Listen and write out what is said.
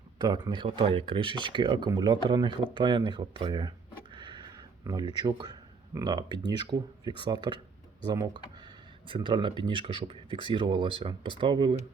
Так, не хватає кришечки, акумулятора не хватає, не хватає на лючок, на підніжку, фіксатор, замок. Центральна підніжка, щоб фіксувалася, поставили.